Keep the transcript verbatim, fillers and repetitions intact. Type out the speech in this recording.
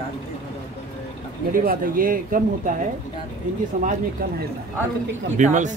बड़ी बात है, ये कम होता है हिंदी समाज में, कम है ऐसा। और उनकी बिमल।